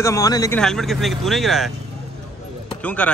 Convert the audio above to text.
कमान है, लेकिन हेलमेट किसने, तूने गिराया है? क्यों करा?